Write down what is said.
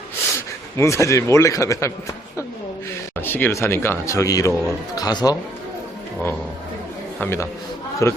문사진 몰래 카메라입니다. 시계를 사니까 저기로 가서 합니다. 그렇게.